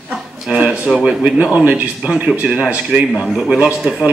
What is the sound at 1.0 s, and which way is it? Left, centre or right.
A man's voice, centre.